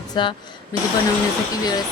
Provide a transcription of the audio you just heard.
म्हणजे बनवण्यासाठी वेळच.